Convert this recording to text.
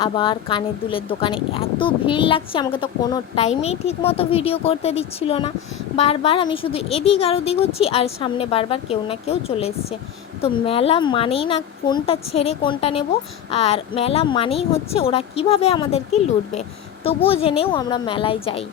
আবার কানের দুলের দোকানে এত ভিড় লাগছে, আমাকে তো কোনো টাইমেই ঠিক মতো ভিডিও করতে দিচ্ছিল না। বারবার আমি শুধু এদিক আর ওদিক হচ্ছি, আর সামনে বারবার কেউ না কেউ চলে এসছে। তো মেলা মানেই না কোনটা ছেড়ে কোনটা নেব, আর মেলা মানেই হচ্ছে ওরা কিভাবে আমাদেরকে লুটবে। তবুও জেনেও আমরা মেলায় যাই।